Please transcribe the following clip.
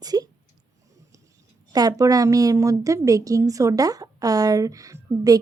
তারপর আমি এর মধ্যে বেকিং সোডা আর।